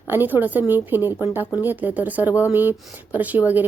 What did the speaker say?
आणि थोडंसं मी फिनेल पण टाकून घेतलं. तर सर्व मी फरशी वगैरे.